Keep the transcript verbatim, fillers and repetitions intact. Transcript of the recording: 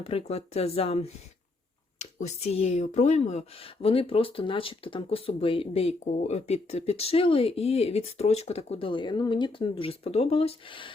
Наприклад, за ось цією проймою вони просто начебто там косу бейку під, підшили і відстрочку таку дали. Ну, мені це не дуже сподобалось.